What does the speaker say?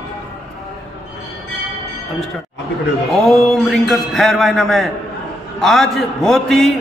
ओम रिंकस भैरवाय नमः। आज बहुत ही